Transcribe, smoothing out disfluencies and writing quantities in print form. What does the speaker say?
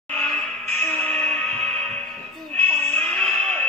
Waktu. Kita.